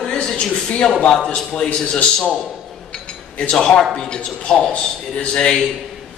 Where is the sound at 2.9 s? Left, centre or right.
Left.